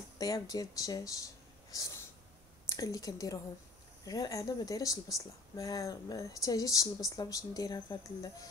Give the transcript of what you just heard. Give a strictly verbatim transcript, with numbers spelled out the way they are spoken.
الطياب ديال الدجاج اللي كنديروهم. غير أنا ما دايرش البصله، ما ما احتاجتش البصله باش نديرها في هاد.